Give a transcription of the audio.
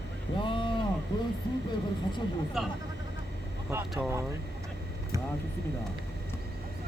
야, 거의 스위퍼 역할을 같이 해주고 있어요. 하프턴. 야, 좋습니다.